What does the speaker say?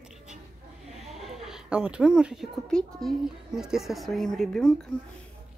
А вот вы можете купить и вместе со своим ребенком.